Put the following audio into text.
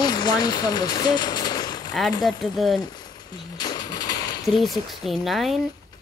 Move 1 from the 6, add that to the 369.